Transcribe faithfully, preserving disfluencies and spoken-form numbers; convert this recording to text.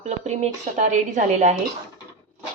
आपलं प्रीमिक्स आता रेडी झालेलं आहे.